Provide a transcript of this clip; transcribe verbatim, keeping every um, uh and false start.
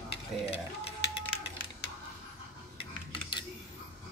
There.